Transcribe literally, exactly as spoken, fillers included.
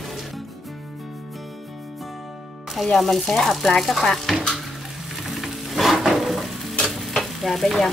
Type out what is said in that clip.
Bây giờ mình sẽ ập lại các bạn. Rồi bây giờ.